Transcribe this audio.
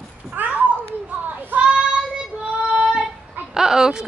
Uh-oh,